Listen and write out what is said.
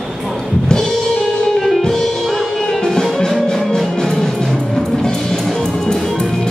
(no speech)